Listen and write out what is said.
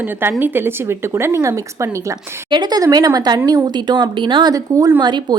கொஞ்சம் தண்ணி தெளித்து விட்டு கூட நீங்கள் மிக்ஸ் பண்ணிக்கலாம். எடுத்ததுமே நம்ம தண்ணி ஊற்றிட்டோம் அப்படின்னா அது கூழ் மாதிரி போய்.